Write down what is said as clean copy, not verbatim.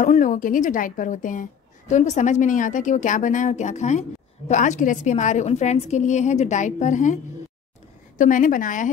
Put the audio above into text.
और उन लोगों के लिए जो डाइट पर होते हैं तो उनको समझ में नहीं आता कि वो क्या बनाएं और क्या खाएं। तो आज की रेसिपी हमारे उन फ्रेंड्स के लिए है जो डाइट पर हैं। तो मैंने बनाया है।